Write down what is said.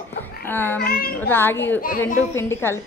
రాగి రెండు పిండి కలిపి.